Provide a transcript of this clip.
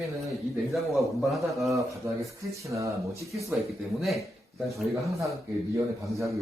이 냉장고가 운반하다가 바닥에 스크래치나 뭐 찍힐 수가 있기 때문에 일단 저희가 항상 그 미연에 방지하기.